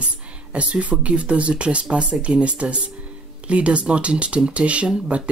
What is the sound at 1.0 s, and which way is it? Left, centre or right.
Speech, right.